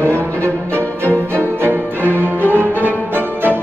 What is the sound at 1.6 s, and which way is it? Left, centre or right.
Music, right.